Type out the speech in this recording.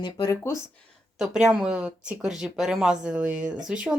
Перекус, то прямо ці коржі перемазали згущенкою.